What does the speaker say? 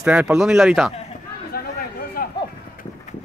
Il pallone in larità.